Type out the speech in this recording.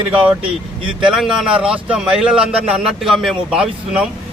కాబట్టి ఇది తెలంగాణ రాష్ట్ర మహిళలందరినీ అన్నట్టుగా మేము భావిస్తున్నాం.